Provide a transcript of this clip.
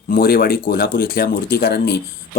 मोरेवाडी कोल्हापूर इथल्या मूर्तिकारांनी.